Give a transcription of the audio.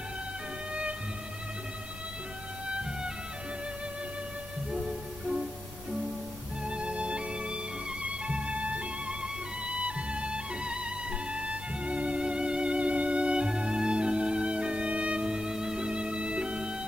(no speech)